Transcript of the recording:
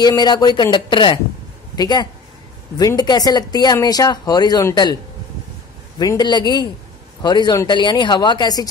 ये मेरा कोई कंडक्टर है, ठीक है। विंड कैसे लगती है? हमेशा हॉरिजॉन्टल। विंड लगी हॉरिजॉन्टल, यानी हवा कैसी।